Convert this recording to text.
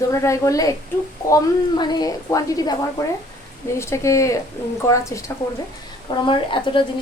তোমরা ট্রাই করলে একটু কম মানে কোয়ান্টিটি ব্যবহার করে জিনিসটাকে করার চেষ্টা করবে, কারণ আমার এতটা জিনিস।